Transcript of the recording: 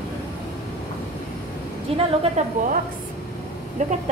Gina, look at the books. Look at